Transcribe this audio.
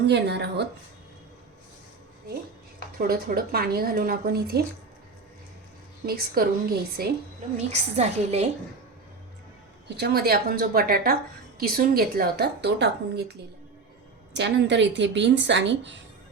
घेणार आहोत. ते थोडं थोडं पाणी घालून आपण इथे मिक्स करून घ्यायचं आहे. मिक्स झालेलं आहे. ह्याच्यामध्ये आपण जो बटाटा किसून घेतला होता तो टाकून घेतलेला. त्यानंतर इथे बीन्स आणि